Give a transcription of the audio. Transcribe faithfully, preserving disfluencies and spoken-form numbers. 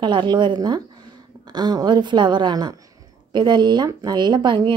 കളറിൽ വരുന്ന ഒരു ഫ്ലവറാണ്. ഇതെല്ലാം നല്ല ഭംഗിയാണ്.